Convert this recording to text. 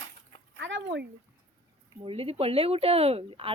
आता मोडली. मोडली ती पडले कुठं?